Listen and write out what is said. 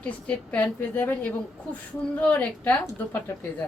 Straight pant পেয়ে যাবেন এবং খুব সুন্দর একটা দোপাট্টা পেয়ে যাবেন।